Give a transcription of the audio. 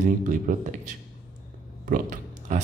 Play Protect. Pronto.